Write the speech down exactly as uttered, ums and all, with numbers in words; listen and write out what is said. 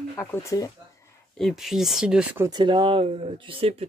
À côté. Et puis ici, de ce côté-là, euh, tu sais,